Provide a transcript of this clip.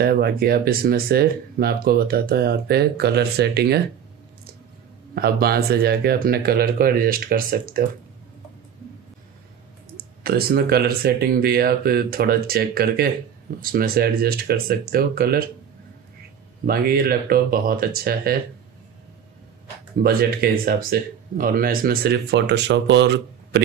है। बाकी आप इसमें से मैं आपको बताता हूँ, यहाँ पे कलर सेटिंग है, आप वहाँ से जाके अपने कलर को एडजस्ट कर सकते हो। तो इसमें कलर सेटिंग भी आप थोड़ा चेक करके उसमें से एडजस्ट कर सकते हो कलर। बाकी ये लैपटॉप बहुत अच्छा है बजट के हिसाब से, और मैं इसमें सिर्फ फ़ोटोशॉप और।